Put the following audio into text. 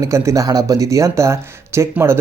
ಕಂತಿನ ಹಣ ಬಂದಿದೆಯಾ ಅಂತ ಚೆಕ್ ಮಾಡೋದು.